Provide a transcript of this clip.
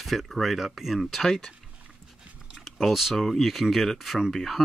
Fit right up in tight. Also, you can get it from behind.